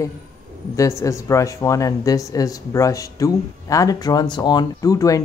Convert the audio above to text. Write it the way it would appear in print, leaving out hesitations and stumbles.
This is brush 1 and this is brush 2, and it runs on 220